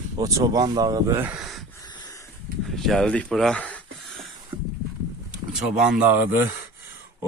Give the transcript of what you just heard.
O Çoban dağıdır. Gəldik bura. Çoban dağıdır.